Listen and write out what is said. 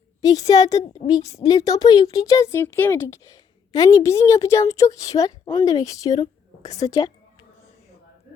Bilgisayarda laptopa yükleyeceğiz de yükleyemedik. Yani bizim yapacağımız çok iş var. Onu demek istiyorum kısaca.